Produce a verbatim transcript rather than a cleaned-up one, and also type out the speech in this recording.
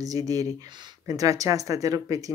zidirii. Pentru aceasta te rog pe tine.